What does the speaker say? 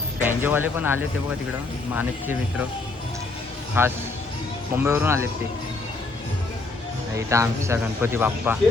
बँजोवाले पण आले ते बघा तिकडं, माणिकचे मित्र खास मुंबईवरून आलेत ते. इथं आमचा गणपती बाप्पा.